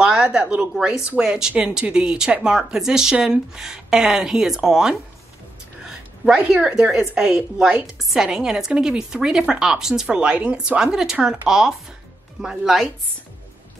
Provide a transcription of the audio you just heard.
Slide that little gray switch into the check mark position and he is on. Right here, there is a light setting and it's going to give you three different options for lighting. So I'm going to turn off my lights.